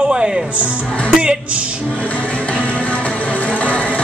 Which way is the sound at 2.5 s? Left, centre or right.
Left.